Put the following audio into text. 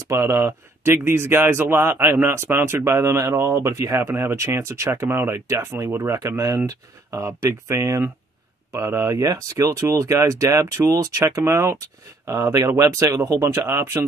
But dig these guys a lot. I am not sponsored by them at all, but if you happen to have a chance to check them out, I definitely would recommend. Big fan. But yeah, Skillet Tools, guys, Dabtoolz, check them out. They got a website with a whole bunch of options.